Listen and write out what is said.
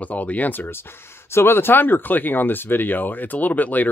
With all the answers. So by the time you're clicking on this video, it's a little bit later.